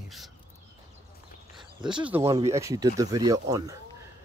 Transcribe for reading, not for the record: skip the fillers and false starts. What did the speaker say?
This is the one we actually did the video on.